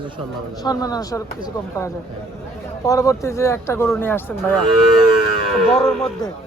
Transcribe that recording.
সম্মাননা স্বরূপ কিছু কম করা যায়। পরবর্তী যে একটা গরু নিয়ে আসছেন ভাইয়া, বড়োর মধ্যে।